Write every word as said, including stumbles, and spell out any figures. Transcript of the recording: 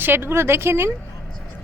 শেডগুলো দেখে নিন।